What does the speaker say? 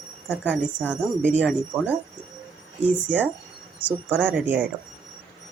தக்காளி சாதம் பிரியாணி போல் ஈஸியாக சூப்பராக ரெடி ஆகிடும்.